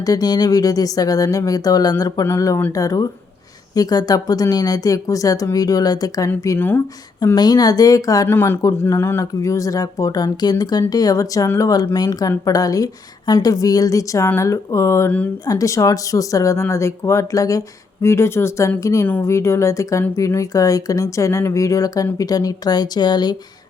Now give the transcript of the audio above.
అంటే నేనే వీడియో తీస్తాను కదండి, మిగతా వాళ్ళందరూ పనుల్లో ఉంటారు. ఇక తప్పదు, నేనైతే ఎక్కువ శాతం వీడియోలు అయితే కనిపిను. మెయిన్ అదే కారణం అనుకుంటున్నాను నాకు వ్యూస్ రాకపోవటానికి. ఎందుకంటే ఎవరి ఛానల్లో వాళ్ళు మెయిన్ కనపడాలి. అంటే వీళ్ళది ఛానల్ అంటే షార్ట్స్ చూస్తారు కదా నాది ఎక్కువ, అట్లాగే వీడియో చూస్తానికి నేను వీడియోలో అయితే కనిపిను. ఇక ఇక్కడ నుంచి అయినా నేను వీడియోలో కనిపించడానికి ట్రై చేయాలి.